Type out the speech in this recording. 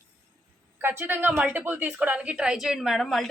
ఖచ్చితంగా మల్టిపుల్ తీసుకోవడానికి ట్రై చేయండి మేడం. మల్టిపుల్.